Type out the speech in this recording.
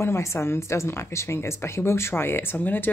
One of my sons doesn't like fish fingers, but he will try it. So I'm going to do